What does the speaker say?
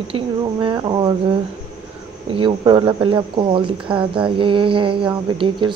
Meeting room है और ये ऊपर वाला पहले आपको हॉल दिखाया था, ये है यहाँ पे डे केयर।